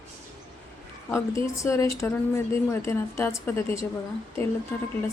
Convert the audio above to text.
अगदीच रेस्टॉरंटमध्ये मिळते ना त्याच पद्धतीचे बघा. तेल टाकलं.